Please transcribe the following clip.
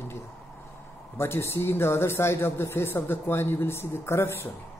India. But you see in the other side of the face of the coin, you will see the corruption.